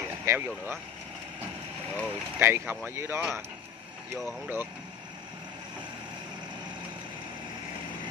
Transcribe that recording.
Kéo vô nữa. Rồi, cây không ở dưới đó à, vô không được.